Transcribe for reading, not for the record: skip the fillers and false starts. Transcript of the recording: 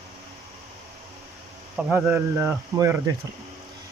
طبعا هذا المويه الراديتر.